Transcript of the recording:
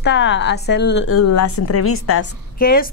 Hacer las entrevistas. ¿Qué es?